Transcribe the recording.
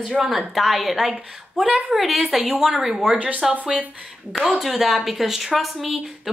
You're on a diet, like whatever it is that you want to reward yourself with, go do that, because trust me, the